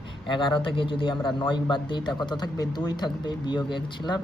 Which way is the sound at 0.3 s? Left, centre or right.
Left.